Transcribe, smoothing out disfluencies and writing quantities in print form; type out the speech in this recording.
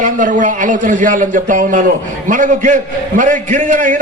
అందరూ కూడా ఆలోచన చేయాలని చెప్తా ఉన్నాను. మనకు మరి గిరిజన.